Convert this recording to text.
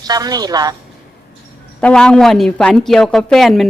ซ้ำนี่ล่ะ แต่ว่างวดนี้ฝันเกี่ยวกับแฟนแม่น